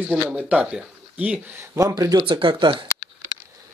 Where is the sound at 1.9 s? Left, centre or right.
Right.